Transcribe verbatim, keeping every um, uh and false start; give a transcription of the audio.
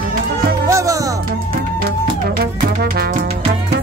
¡Nueva!